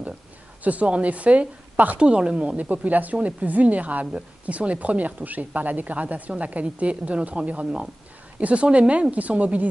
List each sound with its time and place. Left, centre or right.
0.7 s speech: right